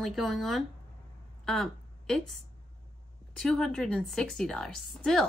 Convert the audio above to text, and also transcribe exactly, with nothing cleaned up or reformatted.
Going on. Um, it's two hundred and sixty dollars still.